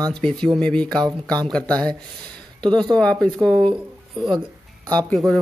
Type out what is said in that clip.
मांसपेशियों में भी काम करता है। तो दोस्तों आप इसको आपके को।